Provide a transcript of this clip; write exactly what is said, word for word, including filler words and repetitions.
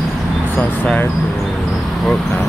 Sunset to work.